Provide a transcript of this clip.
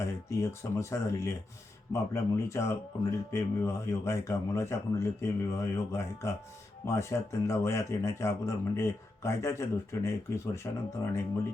आहे. ती एक समस्या झालेली आहे. मग आपल्या मुलीच्या कुंडलीत प्रेमविवाह योग आहे का, मुलाच्या कुंडलीत प्रेमविवाह योग आहे का? मग अशा त्यांना वयात येण्याच्या अगोदर म्हणजे कायद्याच्या दृष्टीने 21 वर्षानंतर आणि मुली.